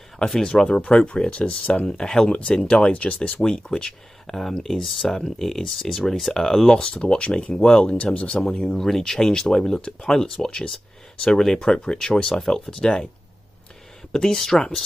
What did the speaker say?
I feel is rather appropriate as Helmut Zinn died just this week, which is really a loss to the watchmaking world in terms of someone who really changed the way we looked at pilot's watches. So a really appropriate choice, I felt, for today. But these straps